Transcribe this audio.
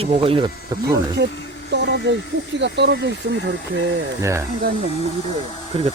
15가 이내가 100%네요. 이렇게 떨어져, 꼭지가 떨어져 있으면 저렇게 네. 상관이 없는데. 그러니까.